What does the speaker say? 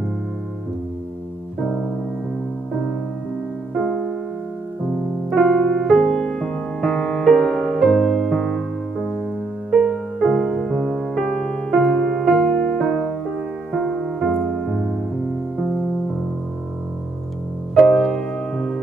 (no speech)